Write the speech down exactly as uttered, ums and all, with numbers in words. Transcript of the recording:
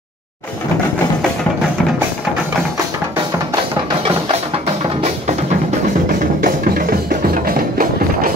(no speech)